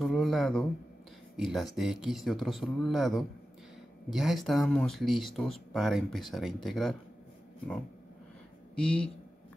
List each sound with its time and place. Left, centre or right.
0.0 s speech: centre
8.7 s speech: centre